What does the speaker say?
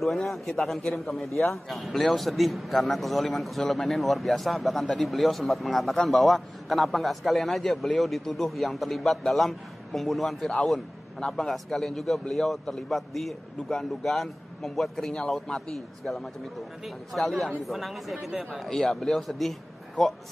Keduanya kita akan kirim ke media. Beliau sedih karena kezoliman-kezoliman ini luar biasa. Bahkan tadi beliau sempat mengatakan bahwa kenapa nggak sekalian aja beliau dituduh yang terlibat dalam pembunuhan Fir'aun. Kenapa nggak sekalian juga beliau terlibat di dugaan-dugaan membuat keringnya laut mati, segala macam itu. Nanti sekalian gitu. Menangis ya gitu ya Pak? Iya, beliau sedih kok.